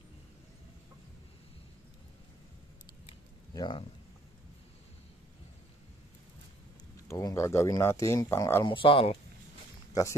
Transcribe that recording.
Yan. Ito ang gagawin natin pang almusal. Kasi